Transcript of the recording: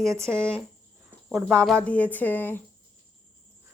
দিয়েছে, ওর বাবা দিয়েছে।